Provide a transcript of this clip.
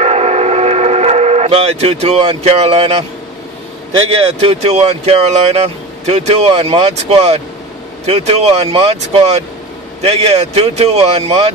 Bye, 221 Carolina. Take care, 221 Carolina. 221 Mod Squad. 221 Mod Squad. Take care, 221 Mod.